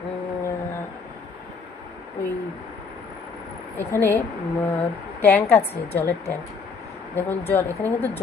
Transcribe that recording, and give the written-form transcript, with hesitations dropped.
ওই এখানে ট্যাঙ্ক আছে, জলের ট্যাঙ্ক। দেখুন জল, এখানে কিন্তু।